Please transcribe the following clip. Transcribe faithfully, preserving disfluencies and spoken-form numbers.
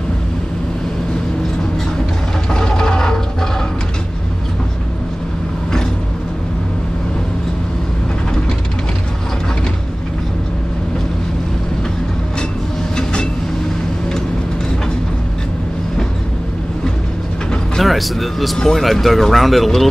All right, so at this point I've dug around it a little